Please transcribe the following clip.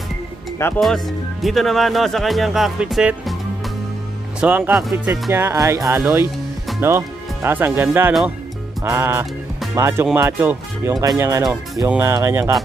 Tapos dito naman, no, sa kanyang cockpit set. So ang cockpit set niya ay alloy, no? Tapos ang ganda, no? Machong macho yung kanyang ano, yung kanyang cockpit.